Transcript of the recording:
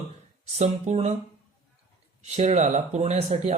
संपूर्ण शरीराला पुरवण्यासाठी.